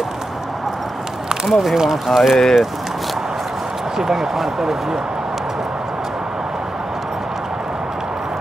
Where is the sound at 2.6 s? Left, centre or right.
Centre.